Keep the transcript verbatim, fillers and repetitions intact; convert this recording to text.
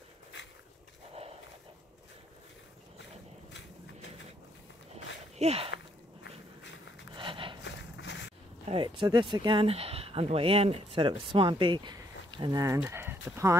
Yeah. All right, so this again, on the way in, it said it was swampy, and then the pond.